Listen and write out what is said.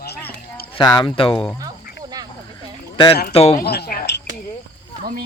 สามโต แต่โต